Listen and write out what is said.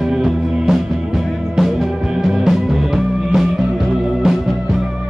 Don't ever let me go.